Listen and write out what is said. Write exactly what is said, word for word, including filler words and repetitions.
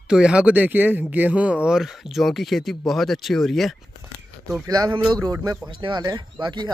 तो यहाँ को देखिए, गेहूँ और जौ की खेती बहुत अच्छी हो रही है। तो फिलहाल हम लोग रोड में पहुँचने वाले हैं। बाकी।